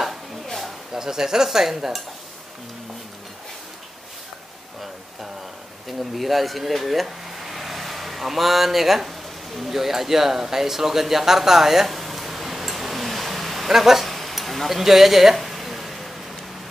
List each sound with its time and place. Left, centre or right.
0.9 s speech: centre
5.9 s speech: centre
14.0 s a sound: centre